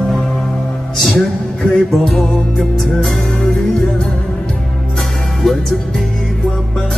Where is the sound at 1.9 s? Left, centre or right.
Centre.